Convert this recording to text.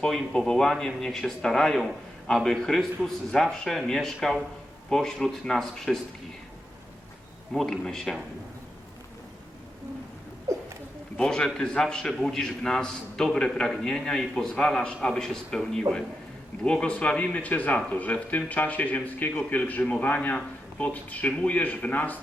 Swoim powołaniem niech się starają, aby Chrystus zawsze mieszkał pośród nas wszystkich. Módlmy się. Boże, Ty zawsze budzisz w nas dobre pragnienia i pozwalasz, aby się spełniły. Błogosławimy Cię za to, że w tym czasie ziemskiego pielgrzymowania podtrzymujesz w nas